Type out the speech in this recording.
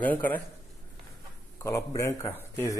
Branca, né? Cola branca, PVA.